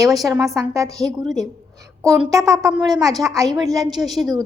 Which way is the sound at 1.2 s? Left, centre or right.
Centre.